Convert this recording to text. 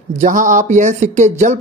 जहां आप यह सिक्के जल।